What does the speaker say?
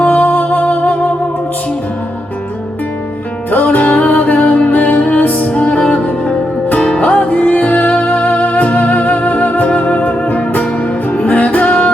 떠나간 내 사랑은 어디에? 내가.